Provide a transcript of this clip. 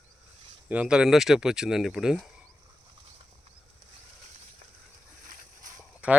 ఇదంతా రెండో స్టెప్ వచ్చిందండి ఇప్పుడు. కాయ.